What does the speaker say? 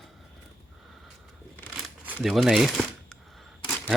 เดี๋ยววันไหน